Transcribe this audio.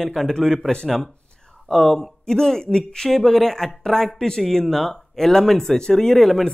ഞാൻ കണ്ടിട്ടുള്ള ഒരു പ്രശ്നം, ഇത് നിക്ഷേപകരെ അട്രാക്റ്റ് ചെയ്യുന്ന എലമെൻറ്റ്സ്, ചെറിയ ചെറിയ എലമെൻറ്റ്സ്.